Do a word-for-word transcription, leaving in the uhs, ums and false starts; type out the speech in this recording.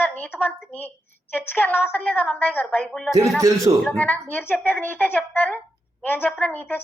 నీతిమంతు నీ చర్చికి వెళ్ళవసరం లేదని ఉంది అయ్యగారు బైబిల్లో. తెలుసు, తెలుసు. మీరు చెప్పేది నీతే చెప్తారు, మేము చెప్పిన నీతే.